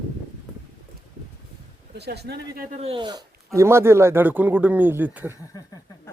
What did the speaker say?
आता शासनाने बी काय तर इमा दिलाय धडकून कुठं मिली तर.